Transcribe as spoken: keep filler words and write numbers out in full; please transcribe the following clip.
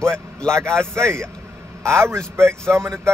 But like I say, I respect some of the things.